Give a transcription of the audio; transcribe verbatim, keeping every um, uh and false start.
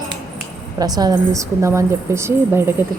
ప్రసాదం తీసుకుందామని చెప్పేసి బయటకైతే.